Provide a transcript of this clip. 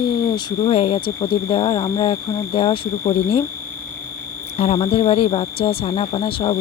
শুরু হয়ে গেছে প্রদীপ দেওয়ার, আমরা এখনও দেওয়া শুরু করিনি। আর আমাদের বাড়ির বাচ্চা ছানা পানা সব।